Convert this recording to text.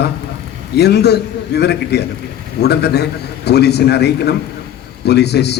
എന്ത് വിവരം കിട്ടിയാലും ഉടൻ തന്നെ പോലീസിനെ അറിയിക്കണം. പോലീസ്.